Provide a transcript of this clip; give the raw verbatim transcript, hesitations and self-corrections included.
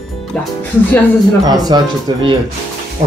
Da, ja sam se A sad ćete vidjeti.